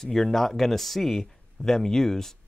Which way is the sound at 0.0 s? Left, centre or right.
Centre.